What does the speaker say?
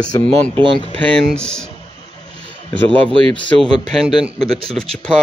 Some Mont Blanc pens. There's a lovely silver pendant with a sort of